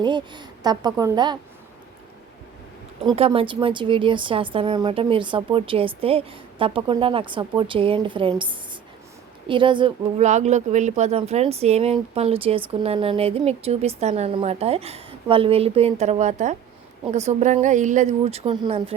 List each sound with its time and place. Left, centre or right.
0.0 s speech: centre
3.0 s speech: right